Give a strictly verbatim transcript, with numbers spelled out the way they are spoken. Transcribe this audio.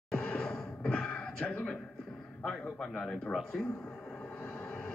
Gentlemen, I hope I'm not interrupting.